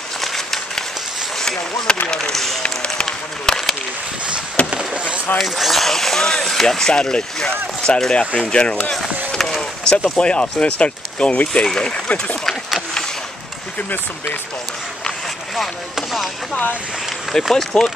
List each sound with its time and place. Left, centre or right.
0.2 s a sound: centre
2.0 s speech: centre
2.6 s run: centre
3.1 s a sound: centre
4.6 s a sound: right
5.4 s speech: centre; by 8.9 s left
9.3 s speech: centre; by 12.4 s left
15.5 s speech: centre
17.3 s speech: centre